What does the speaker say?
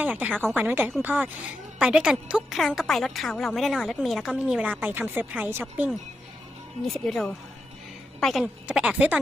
อยากจะหาของขวัญวันเกิดให้คุณพ่อ ไปด้วยกันทุกครั้งก็ไปรถเขาเราไม่ได้นอนรถเมล์แล้วก็ไม่มีเวลาไปทำเซอร์ไพรส์ช้อปปิ้ง 20 ยูโร ไปกันจะไปแอบซื้อตอน